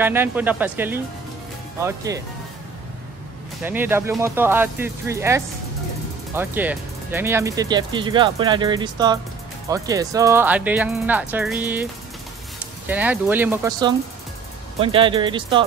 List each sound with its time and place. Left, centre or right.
0.0 s speech: centre
3.6 s speech: centre